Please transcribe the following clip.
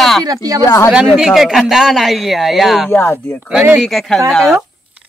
रंडी के खानदान आई है या। देखो। रंडी के खानदान।